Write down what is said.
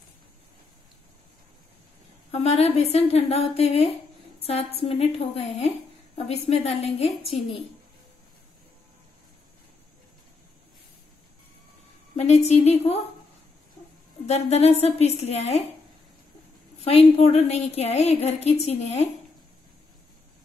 हमारा बेसन ठंडा होते हुए 7 मिनट हो गए हैं। अब इसमें डालेंगे चीनी। मैंने चीनी को दरदरा सा पीस लिया है, फाइन पाउडर नहीं किया है, ये घर की चीनी है।